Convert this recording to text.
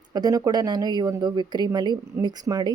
ಅದನ್ನು ಕೂಡ ನಾನು ಈ ಒಂದು ಕ್ರೀಮಲ್ಲಿ ಮಿಕ್ಸ್ ಮಾಡಿ.